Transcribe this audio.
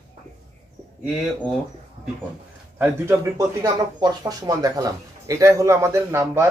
AOD কোণ। তাহলে দুটো বিপত্তিকে আমরা পরস্পর সমান দেখালাম। এটাই হলো আমাদের নাম্বার।